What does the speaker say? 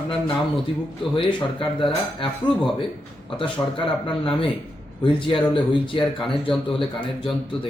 আপনার নাম নথিভুক্ত হয়ে সরকার দ্বারা অ্যাপ্রুভ হবে, অর্থাৎ সরকার আপনার নামে হুইল চেয়ার হলে হুইল চেয়ার, কানের যন্ত্র হলে কানের যন্ত্র।